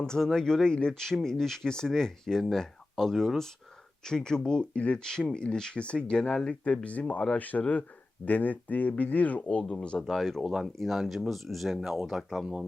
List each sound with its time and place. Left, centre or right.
0.0 s speech: centre
10.0 s speech: centre
10.4 s speech: centre
10.8 s speech: centre